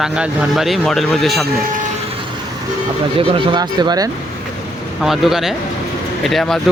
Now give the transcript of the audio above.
Tangail Dhanbari model মসজিদের সামনে। আপনারা যে কোনো সময় আসতে পারেন আমার দোকানে। এটা আমার।